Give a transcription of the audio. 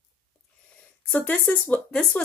So this was